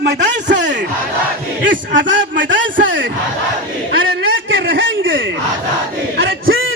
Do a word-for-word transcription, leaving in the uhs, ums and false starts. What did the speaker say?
मैदान से, इस आजाद मैदान से, अरे लेके रहेंगे, अरे छीन।